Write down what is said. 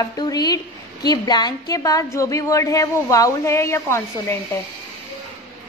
To read कि blank के बाद जो भी वर्ड है वो वाउल है या कॉन्सोनेंट है।